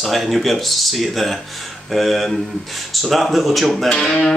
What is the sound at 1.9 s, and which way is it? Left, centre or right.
Speech, centre.